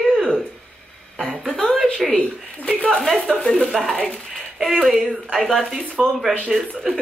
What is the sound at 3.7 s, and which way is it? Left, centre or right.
Speech, centre.